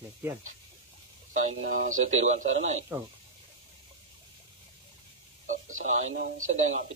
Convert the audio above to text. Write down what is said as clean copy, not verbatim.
නෑ කියන්න. සයින්නාංශ තෙරුවන් සරණයි. ඔව්. සායිනාංශ දැන් අපි.